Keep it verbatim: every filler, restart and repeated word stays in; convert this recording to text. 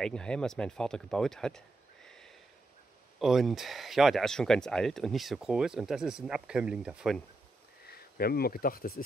Eigenheim, was mein Vater gebaut hat. Und ja, der ist schon ganz alt und nicht so groß. Und das ist ein Abkömmling davon. Wir haben immer gedacht, das ist